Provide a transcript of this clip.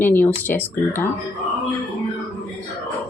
నేను యూస్ చేసుకుంటా.